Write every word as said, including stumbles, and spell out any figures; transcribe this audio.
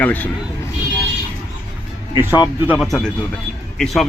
Collection. এসব জুতা বাচ্চাদের জুতা দেখেন, এসব।